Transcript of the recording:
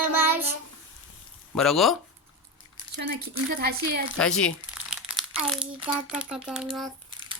뭐라고? 시원아, 인사 다시 해야지. 다시. ありがとうございます。